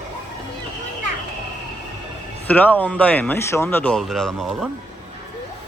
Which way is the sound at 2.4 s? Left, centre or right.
Centre.